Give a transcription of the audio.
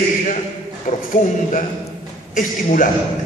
Bella, profunda, estimulante.